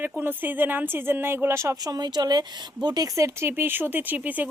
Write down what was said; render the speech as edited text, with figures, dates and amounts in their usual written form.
কোনো সিজন আনসিজন না, এগুলো সব সময় চলে। বুটিক্সের থ্রি পিস, সুতি থ্রি পিস।